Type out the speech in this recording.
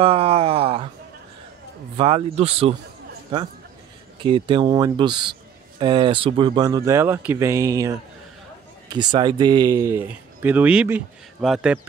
A Vale do Sul, tá? Que tem um ônibus suburbano dela que vem, que sai de Peruíbe, vai até